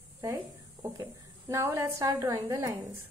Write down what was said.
Right? Okay. Now let's start drawing the lines.